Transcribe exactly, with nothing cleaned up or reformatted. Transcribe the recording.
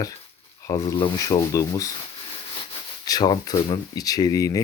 Hazırlamış olduğumuz çantanın içeriğini.